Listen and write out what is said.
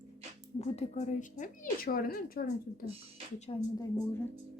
Бути коричневим. І чорний, ну, чорний тут так, звичайно, дай Боже.